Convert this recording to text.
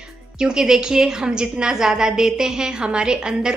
क्योंकि देखिए, हम जितना ज़्यादा देते हैं हमारे अंदर।